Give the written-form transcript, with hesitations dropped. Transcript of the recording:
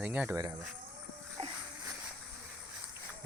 ഇങ്ങോട്ട് വരാതെ.